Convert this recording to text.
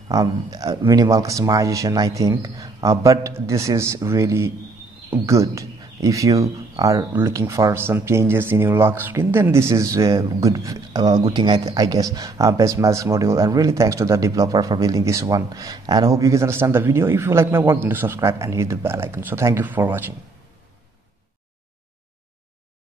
Minimal customization, I think, but this is really good. If you are looking for some changes in your lock screen, then this is a good thing, I guess. Best Magisk module, and really thanks to the developer for building this one. And I hope you guys understand the video. If you like my work, then do subscribe and hit the bell icon. So thank you for watching.